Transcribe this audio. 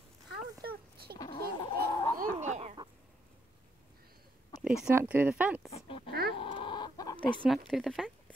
How do chickens get in there? They snuck through the fence. Huh? They snuck through the fence.